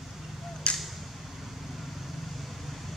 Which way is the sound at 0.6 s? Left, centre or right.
Left.